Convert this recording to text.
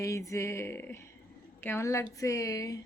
এই যে কেমন লাগছে?